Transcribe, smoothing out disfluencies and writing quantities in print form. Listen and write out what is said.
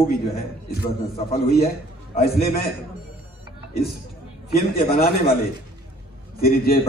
भी जो है इस बात में सफल हुई है। और इसलिए मैं इस फिल्म के बनाने वाले श्री जय।